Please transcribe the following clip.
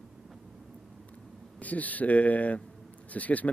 Επίσης, σε σχέση με